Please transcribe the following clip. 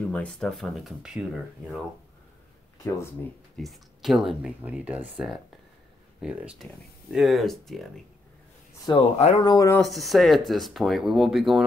Do my stuff on the computer, you know. Kills me. He's killing me when he does that. Yeah, there's Tammy. There's Tammy. So, I don't know what else to say at this point. We will be going